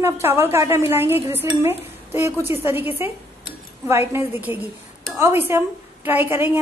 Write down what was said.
अब चावल का आटा मिलाएंगे ग्लिसरीन में तो ये कुछ इस तरीके से वाइटनेस दिखेगी। तो अब इसे हम ट्राई करेंगे।